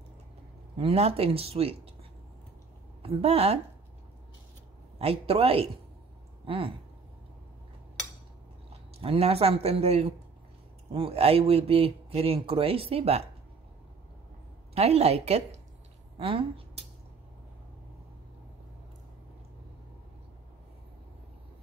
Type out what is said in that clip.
Nothing sweet. But I try. Not something that I will be getting crazy, but I like it.